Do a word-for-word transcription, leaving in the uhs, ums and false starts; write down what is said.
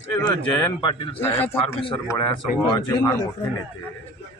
ते जयंत पाटील साहेब फार विसरभोळ्या स्वभावाचे, फार मोठे नेते.